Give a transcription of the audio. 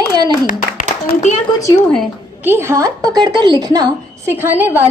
या नहीं। पंक्तियां कुछ यूं हैं कि हाथ पकड़कर लिखना सिखाने वाले।